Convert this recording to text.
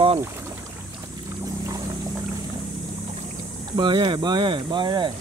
Bơi ơi, bơi ơi, bơi ơi.